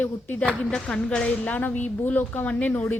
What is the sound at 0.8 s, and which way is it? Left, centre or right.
A woman's voice, centre.